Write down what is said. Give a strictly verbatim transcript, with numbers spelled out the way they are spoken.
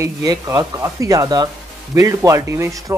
ये कार काफ़ी ज़्यादा बिल्ड क्वालिटी में स्ट्रॉन्ग।